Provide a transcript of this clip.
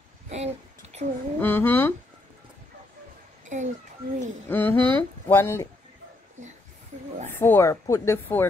And 2. And 3. 1. 4. 4. Put the 4.